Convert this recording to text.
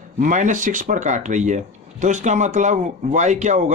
-6 पर काट रही है, तो इसका मतलब y क्या होगा?